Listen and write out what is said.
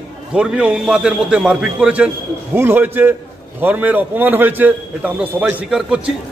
ধর্মীয় উন্মাদের মধ্যে মারপিট করেছেন, ভুল হয়েছে, ধর্মের অপমান হয়েছে, এটা আমরা সবাই স্বীকার করছি।